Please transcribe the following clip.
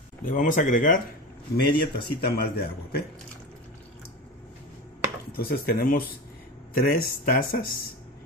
Le vamos a agregar media tacita más de agua, ¿ok? Entonces tenemos 3 tazas.